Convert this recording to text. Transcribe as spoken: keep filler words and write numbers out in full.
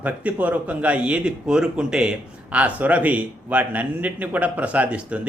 భక్తిపూర్వకంగా ఏది కోరుకుంటే ఆ సురభి వాటినన్నిటిని కూడా ప్రసాదిస్తుంది.